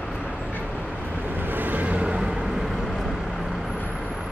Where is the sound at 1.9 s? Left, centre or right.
Right.